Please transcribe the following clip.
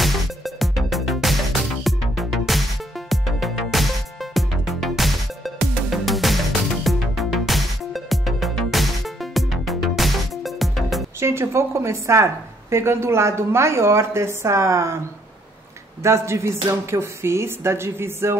Gente, eu vou começar pegando o lado maior da divisão que eu fiz, da divisão.